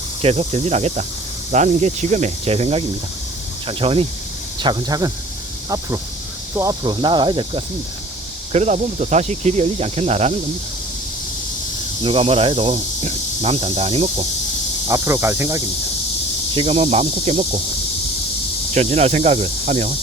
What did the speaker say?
계속 전진하겠다 라는 게 지금의 제 생각입니다. 천천히 차근차근 앞으로 또 앞으로 나아가야 될 것 같습니다. 그러다 보면 또 다시 길이 열리지 않겠나라는 겁니다. 누가 뭐라 해도 마음 단단히 먹고 앞으로 갈 생각입니다. 지금은 마음 굳게 먹고 전진할 생각을 하며.